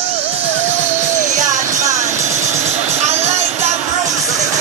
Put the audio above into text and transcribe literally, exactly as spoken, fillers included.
Yard man. I like that broomstick.